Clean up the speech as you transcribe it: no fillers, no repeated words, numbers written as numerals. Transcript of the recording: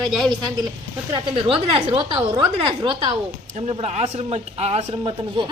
આવી શાંતિ લે. નકરા તમે રોદડા જ રોતા હો, રોદડા જ રોતા હો. એમને પણ આ આશ્રમમાં તમે જો.